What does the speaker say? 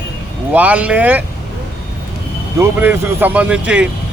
వాళ్ళే జూబ్లీహిల్స్కు సంబంధించి.